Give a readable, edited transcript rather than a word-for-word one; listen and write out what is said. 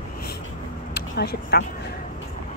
맛있다.